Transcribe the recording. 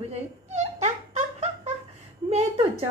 मैं तो।